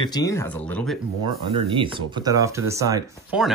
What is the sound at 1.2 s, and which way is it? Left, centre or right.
Speech, centre.